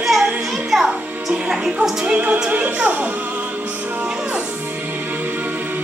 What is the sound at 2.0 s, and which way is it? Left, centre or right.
Speech, right.